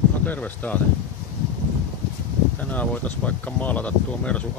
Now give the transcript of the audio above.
No terves taas. Tänään voitais vaikka maalata tuo Mersu.